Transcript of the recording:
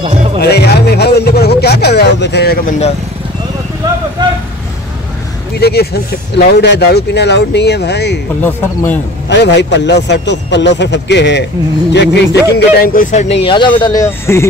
अरे यार मेरे भाई बंदे को रखो, क्या कर रहा है बेचारे का बंदा। पीने के अलाउड है, दारू पीना अलाउड नहीं है भाई। पल्लव सर मैं, अरे भाई पल्लव सर तो पल्लव सर सबके हैं। चेकिंग के टाइम कोई सर नहीं है। आजा बेटा ले आओ।